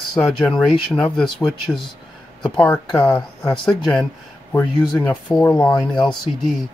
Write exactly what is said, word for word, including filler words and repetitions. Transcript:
Uh, generation of this, which is the Park uh, uh, SigGen, we're using a four-line L C D.